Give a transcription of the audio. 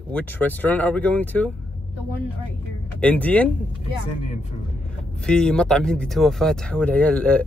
Which restaurant are we going to? The one right here. Indian? Yeah. It's Indian food. في مطعم هندي تو فاتح والعيال.